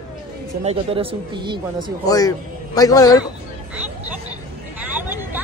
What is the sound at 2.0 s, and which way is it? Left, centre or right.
A man's voice, centre.